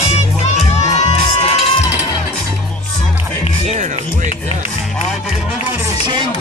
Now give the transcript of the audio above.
All right, they're going to move on to the chain.